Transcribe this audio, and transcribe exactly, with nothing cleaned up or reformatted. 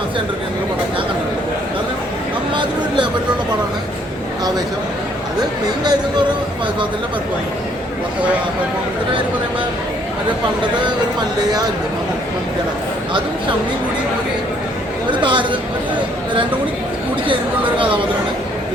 Entertainer പടം ഞാൻ കണ്ടത്. കാരണം അമ്മാതിരി ഒരു ലെവലിലുള്ള പടമാണ് ആവേശം. അത് മെയിൻ കാര്യം എന്ന് പറയുമ്പോൾ ഫഹദ് ഫാസിലിന്റെ പെർഫോമൻസ്. പെർഫോമൻസിന്റെ കാര്യം പറയുമ്പോൾ മറ്റേ പണ്ടത്തെ ഒരു മല്ലയ്യ ഇല്ലേ, മമ്മൂട്ടിയുടെ, അതും ഷമ്മിയും കൂടി ഒരു ഒരു താര ഒരു രണ്ടും കൂടി കൂടി ചേരുമ്പോഴുള്ള ഒരു കഥാപാത്രമാണ്.